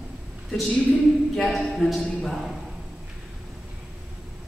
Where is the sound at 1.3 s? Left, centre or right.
Centre.